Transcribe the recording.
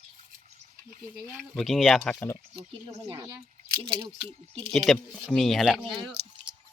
บ่กินก็ย่าลูก บ่กินยาผักกันลูก บ่กินลูกมันหยาบ กินแต่ลูกชิ้น กินแต่หมี่หั่นแหละ ได้ลูก